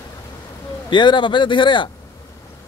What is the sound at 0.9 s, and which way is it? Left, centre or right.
A man's voice, left.